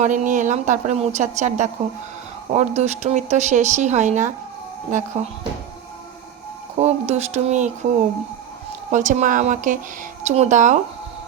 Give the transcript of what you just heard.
ঘরে নিয়ে এলাম, তারপরে মুছাচ্ছে। আর দেখো ওর দুষ্টুমি তো শেষই হয় না, দেখো খুব দুষ্টুমি, খুব। বলছে মা আমাকে চুমু দাও।